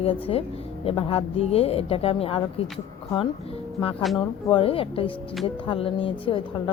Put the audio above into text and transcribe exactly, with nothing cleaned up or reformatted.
গেছে। এবার হাত দিয়ে এটাকে আমি আরও কিছুক্ষণ মাখানোর পরে একটা স্টিলের থালা নিয়েছি, ওই থালাটা।